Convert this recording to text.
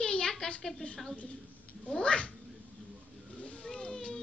Я кашка пішалки. О!